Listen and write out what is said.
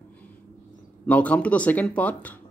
Now come to the second part.